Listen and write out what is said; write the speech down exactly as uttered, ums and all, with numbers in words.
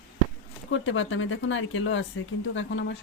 করতে পারতাম। দেখো নারকেলও আছে, কিন্তু এখন আমার।